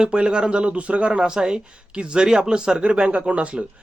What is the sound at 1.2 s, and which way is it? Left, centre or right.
Speech, centre.